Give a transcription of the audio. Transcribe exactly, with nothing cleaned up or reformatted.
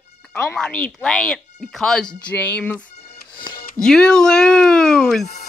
Don't let me play it. Because, James, you lose.